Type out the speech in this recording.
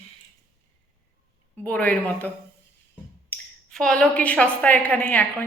বড়ইয়ের মতো। ফলও কি সস্তা এখানে এখন।